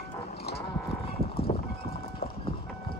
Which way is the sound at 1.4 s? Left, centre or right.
Left.